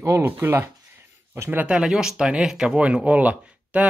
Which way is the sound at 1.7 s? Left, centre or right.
Centre.